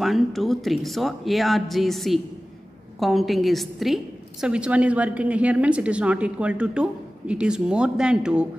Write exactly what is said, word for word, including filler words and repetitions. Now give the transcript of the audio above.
One, two, three. So A R G C counting is three. So which one is working here means it is not equal to two. It is more than two.